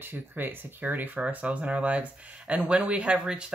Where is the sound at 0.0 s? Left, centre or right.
Right.